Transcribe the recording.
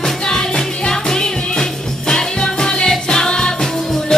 Kali ya mwili, kali ya mole jawabu.